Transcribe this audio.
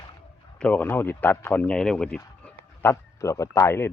แต่ว่าคันเฮาสิตัดท่อนใหญ่เลยมันก็สิตัดแล้วก็ตายเลย